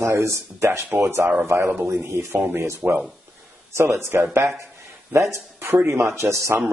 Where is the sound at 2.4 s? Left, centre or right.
Right.